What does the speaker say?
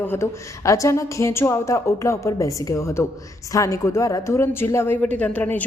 હતો. અચાનક ખેંચો આવતા ઓટલા ઉપર બેસી ગયો હતો. સ્થાનિકો દ્વારા તુરંત જિલ્લા વહીવટીતંત્રને.